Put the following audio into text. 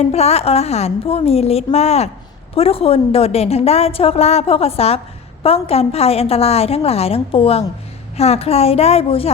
เป็นพระอรหันต์ผู้มีฤทธิ์มาก พุทธคุณโดดเด่นทางด้านโชคลาภโภคทรัพย์ ป้องกันภัยอันตรายทั้งหลายทั้งปวง หากใครได้บูชา